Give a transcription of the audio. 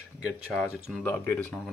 get charged. It's not, the update is not going.